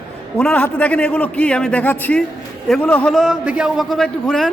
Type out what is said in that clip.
ওনার হাতে দেখেন এগুলো কি আমি দেখাচ্ছি। এগুলো হলো, দেখি আবু বকর ভাই একটু ঘুরেন।